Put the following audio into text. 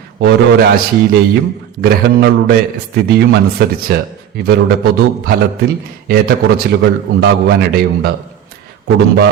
ഓരോ രാശിയിലെയും ഗ്രഹങ്ങളുടെ സ്ഥിതിയുമനുസരിച്ച് ഇവരുടെ പൊതുഫലത്തിൽ ഏറ്റക്കുറച്ചിലുകൾ ഉണ്ടാകുവാനിടയുണ്ട്. കുടുംബ